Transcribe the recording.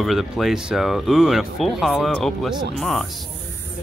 Over the place, so ooh, and a full holo Opalescent Moss.